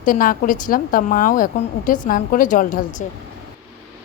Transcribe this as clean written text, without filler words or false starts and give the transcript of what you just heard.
না করেছিলাম, তা মাও এখন উঠে স্নান করে জল ঢালছে।